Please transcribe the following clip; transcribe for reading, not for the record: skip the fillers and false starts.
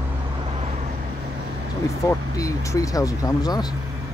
It's only 43,000 kilometers on it.